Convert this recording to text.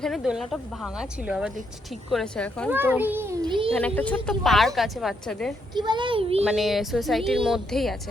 এখানে দোলনাটা ভাঙা ছিল, আবার দেখছি ঠিক করেছে এখন। তো এখানে একটা ছোট্ট পার্ক আছে বাচ্চাদের, মানে সোসাইটির মধ্যেই আছে।